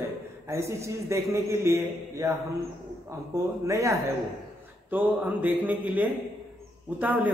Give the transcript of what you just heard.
ऐसी चीज देखने के लिए या हमको नया है वो, तो हम देखने के लिए उतावले।